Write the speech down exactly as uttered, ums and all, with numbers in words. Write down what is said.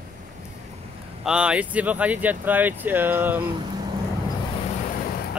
А если вы хотите отправить, эм,